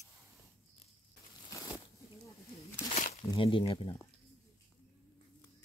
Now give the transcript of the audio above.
เห็ดดินครับพี่น้อง